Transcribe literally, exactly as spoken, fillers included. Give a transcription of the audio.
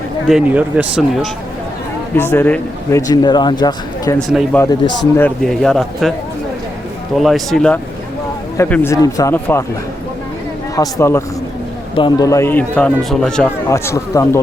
Deniyor ve sınıyor. Bizleri ve cinleri ancak kendisine ibadet etsinler diye yarattı. Dolayısıyla hepimizin imtihanı farklı. Hastalıktan dolayı imtihanımız olacak, açlıktan dolayı.